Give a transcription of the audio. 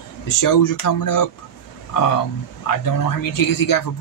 The shows are coming up. I don't know how many tickets he got for.